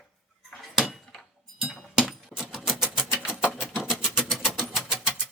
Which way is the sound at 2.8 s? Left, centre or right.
Centre.